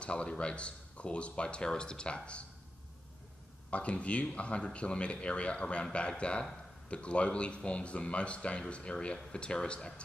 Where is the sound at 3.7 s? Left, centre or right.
Left.